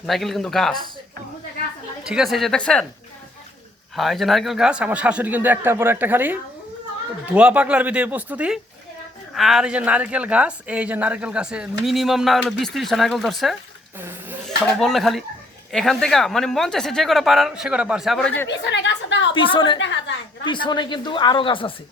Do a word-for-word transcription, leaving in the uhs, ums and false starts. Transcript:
নারকেল কিন্তু গাছ, ঠিক আছে, এই যে দেখছেন, হ্যাঁ, এই যে নারকেল গাছ। আমার শাশুড়ি কিন্তু একটার পর একটা খালি ধোয়া পাকলার ভিতরে প্রস্তুতি। আর এই যে নারকেল গাছ, এই যে নারকেল গাছে মিনিমাম না হলো বিশ তিরিশটা নারকেল ধরছে। সবাই বললে খালি এখান থেকে মানে মন চাইছে যে কটা পারার সে কটা পারছে। আবার এই যে পিছনে গাছ দাও, পিছনে দেখা যায়। পিছনে কিন্তু আরো গাছ আছে।